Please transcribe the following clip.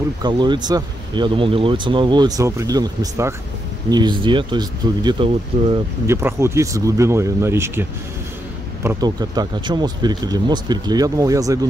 Рыбка ловится. Я думал, не ловится, но ловится в определенных местах. Не везде. То есть где-то вот, где проход есть с глубиной на речке протока. Так, а что мост перекрыли? Мост перекрыли. Я думал, я зайду.